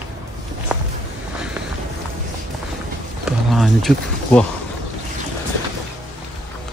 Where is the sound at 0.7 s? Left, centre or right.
Centre.